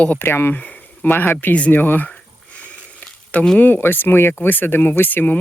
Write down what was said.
Прям мега пізнього. Тому ось ми як висадимо, висіємо.